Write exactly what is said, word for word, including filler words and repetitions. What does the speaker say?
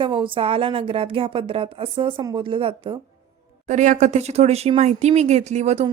वौसा आला नगरात घ्या पदरात असं संबोधलं जातं. तर या कथेची थोडीशी माहिती मी घेतली व तुम.